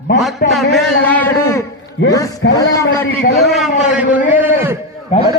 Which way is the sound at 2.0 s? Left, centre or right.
Left.